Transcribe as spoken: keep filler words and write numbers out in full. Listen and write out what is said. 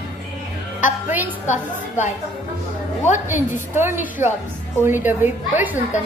A prince passes by. What in these thorny shrubs? Only the brave person can.